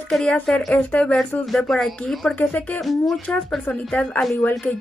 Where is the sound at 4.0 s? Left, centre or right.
Left.